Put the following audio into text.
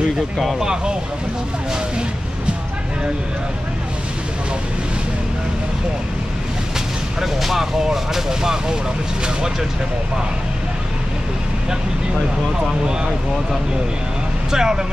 一个加了。 500块有人欲食啊！按呢500块啦，按呢500块有人欲食啊，我招一个500。太夸张了，太夸张了。最后两个。